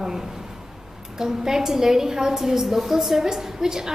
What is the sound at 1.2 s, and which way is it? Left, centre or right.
A woman's voice, centre.